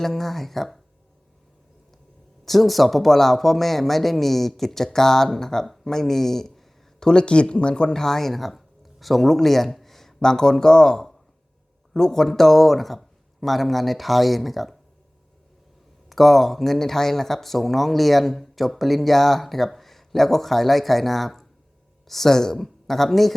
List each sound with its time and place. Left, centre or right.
0.0 s speech: centre
2.4 s speech: centre
7.0 s speech: left
7.9 s speech: centre
10.2 s speech: centre
16.0 s speech: centre